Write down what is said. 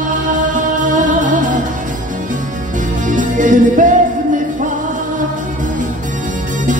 Jedyny pewny fakt.